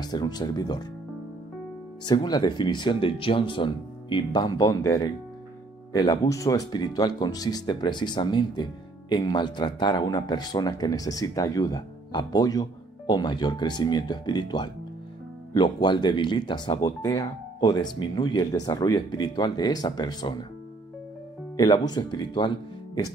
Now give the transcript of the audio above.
Ser un servidor. Según la definición de Johnson y Van Vonderen, el abuso espiritual consiste precisamente en maltratar a una persona que necesita ayuda, apoyo o mayor crecimiento espiritual, lo cual debilita, sabotea o disminuye el desarrollo espiritual de esa persona. El abuso espiritual es